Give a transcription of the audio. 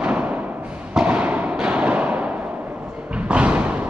(no speech)